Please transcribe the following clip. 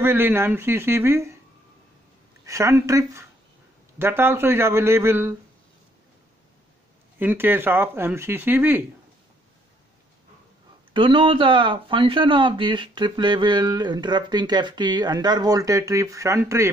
In MCCB, shunt trip, that also is available in case of MCCB. To know the function of this trip level, interrupting capacity, under voltage trip, shunt trip,